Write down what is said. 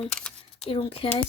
이렇게.